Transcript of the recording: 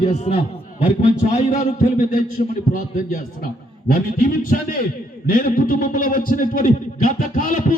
చేస్తున్నా. వారికి మంచి ఆయురారోగ్యాలు మీద దయచేయమని ప్రార్థన చేస్తున్నా. వారిని దీవించండి. నేను కుటుంబంలో వచ్చినటువంటి గత కాలపు.